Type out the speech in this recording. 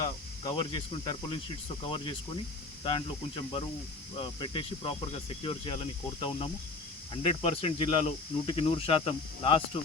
Cover చేసుకుని, టర్పోలిన్ షీట్స్తో cover చేసుకొని దాంట్లో కొంచెం బరువు పెట్టేసి ప్రాపర్గా సెక్యూర్ చేయాలని కోరుతా ఉన్నాము. 100% జిల్లాలో 100కి 100% లాస్ట్.